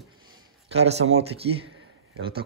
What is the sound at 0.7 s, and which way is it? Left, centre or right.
Speech, right.